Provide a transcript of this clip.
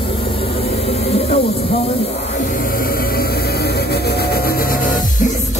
You know what's coming.